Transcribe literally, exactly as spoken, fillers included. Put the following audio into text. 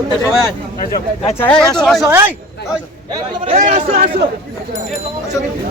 আচ্ছা, এই আসো আসো, এই এই আসো আসো।